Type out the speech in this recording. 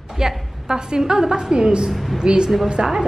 Yep, bathroom. Oh, the bathroom's reasonable size.